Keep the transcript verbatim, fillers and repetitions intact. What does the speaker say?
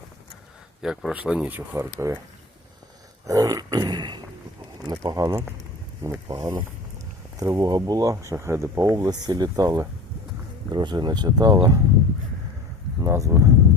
Як пройшла ніч у Харкові? Непогано, непогано. Тривога була, шахеди по області літали, дружина читала назви.